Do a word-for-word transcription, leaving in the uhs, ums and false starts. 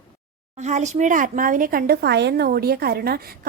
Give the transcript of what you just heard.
മഹാലക്ഷ്മിയുടെ ആത്മാവിനെ കണ്ട് ഭയന്നോടിയ കരുണ.